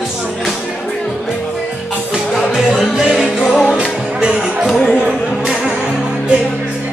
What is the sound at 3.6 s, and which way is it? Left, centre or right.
Music, left.